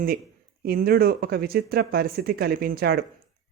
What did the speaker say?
ఇంద్రుడు ఒక విచిత్ర పరిస్థితి కల్పించాడు.